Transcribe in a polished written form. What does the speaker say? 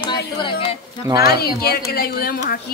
No. Nadie quiere que le ayudemos aquí.